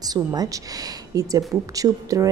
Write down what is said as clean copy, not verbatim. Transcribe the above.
So much. It's a boob tube dress.